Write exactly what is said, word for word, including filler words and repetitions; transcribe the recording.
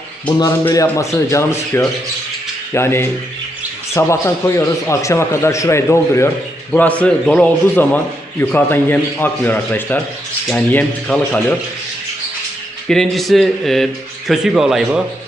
Bunların böyle yapması canımı sıkıyor. Yani sabahtan koyuyoruz, akşama kadar şurayı dolduruyor. Burası dolu olduğu zaman yukarıdan yem akmıyor arkadaşlar. Yani yem tıkalı kalıyor. Birincisi e, kötü bir olay bu.